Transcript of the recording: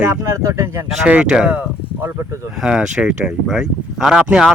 আপনার তো টেনশন, সেইটাই। অল্প একটু জমি। হ্যাঁ সেইটাই ভাই। আর আপনি।